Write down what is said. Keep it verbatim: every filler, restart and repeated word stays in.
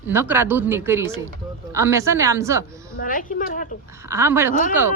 નકરા દૂધની કરી છે અમે છે ને આમ જો. રાખી મારે હાટું. હા ભાઈ, હું કહું.